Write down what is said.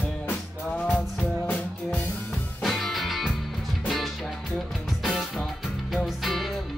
It starts again. Wish I could stitch my clothes.